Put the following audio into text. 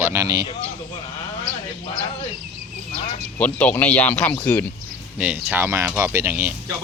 ก่อนหน้านี้ ฝนตกในยามค่ำคืน นี่เช้ามาก็เป็นอย่างนี้